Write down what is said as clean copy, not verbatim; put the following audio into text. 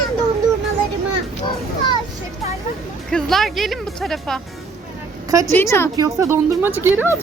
Dondurmalarımı. Kızlar gelin bu tarafa. Kaçın çabuk yoksa dondurmacı geri alır.